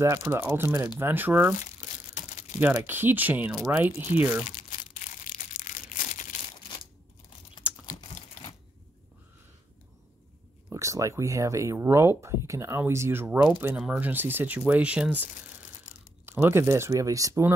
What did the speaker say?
That for the Ultimate Adventurer. You got a keychain right here. Looks like we have a rope. You can always use rope in emergency situations. Look at this. We have a spoon.